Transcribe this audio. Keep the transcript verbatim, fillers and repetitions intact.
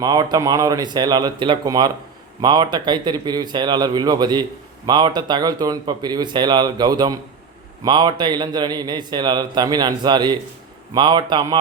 மாவட்ட மாணவரணி செயலாளர் திலக்குமார், மாவட்ட கைத்தறி பிரிவு செயலாளர் வில்வபதி, மாவட்ட தகவல் தொழில்நுட்ப பிரிவு செயலாளர் கௌதம், மாவட்ட இளைஞரணி இணை செயலாளர் தமிழ் அன்சாரி, மாவட்ட அம்மா.